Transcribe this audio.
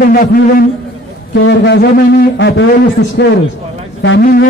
Των βαθμίδων και εργαζόμενοι από όλους τους χώρους. Θα μείνει.